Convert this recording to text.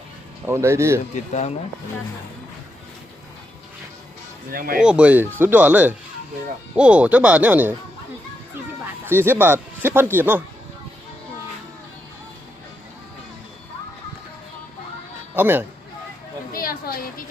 เอาอันใดดี ติดตามนะ ยังไม่ โอ้เบยสุดยอดเลย โอ้จักบาทเนี่ยนี่ 40 บาทจ้ะ 40 บาท10,000กีบเนาะ เอาแม่ ที่เอาซอยที่